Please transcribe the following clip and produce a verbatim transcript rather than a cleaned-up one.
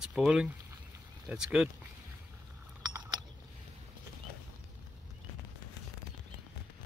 It's boiling. That's good.